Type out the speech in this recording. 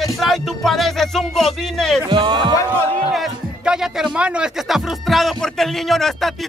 Trae, tú pareces un Godínez. ¿Cuál Godínez? Cállate, hermano, es que está frustrado porque el niño no está.